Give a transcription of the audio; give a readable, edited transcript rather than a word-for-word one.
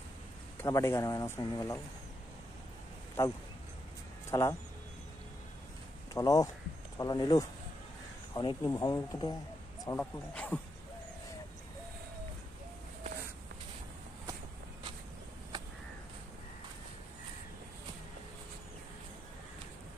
కింద పడ్డాయి కానీ అనవసరం నీ వల్ల. తాగు చాలా చలో చలో నీళ్ళు. అవునేటి నీ మొహం ఊగుతుంటే సౌండ్ వస్తుంది.